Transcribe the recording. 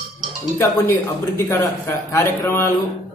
ఇంకా కొన్ని అభివృద్ధి కార్యక్రమాలు.